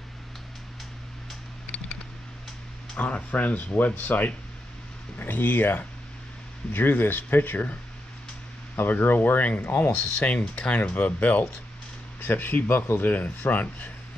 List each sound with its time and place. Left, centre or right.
3.0 s speech: left
8.7 s speech: left
10.1 s speech: left
12.2 s speech: left